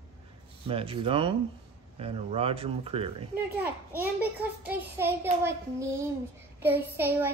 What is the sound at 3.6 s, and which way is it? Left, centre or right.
Child singing, centre.